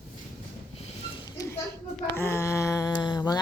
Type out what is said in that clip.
Ah, mga.